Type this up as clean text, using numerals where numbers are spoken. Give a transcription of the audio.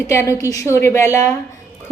কেন কিশোর বেলা।